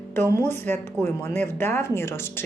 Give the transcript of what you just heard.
Тому святкуємо не в давні.